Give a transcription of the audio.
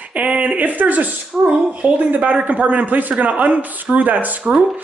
And if there's a screw holding the battery compartment in place, you're gonna unscrew that screw.